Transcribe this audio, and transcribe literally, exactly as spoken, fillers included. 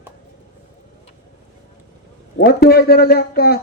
ಒಂದು ಐದರಲ್ಲಿ ಅಂಕ.